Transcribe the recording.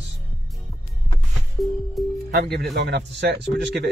Haven't given it long enough to set, so we'll just give it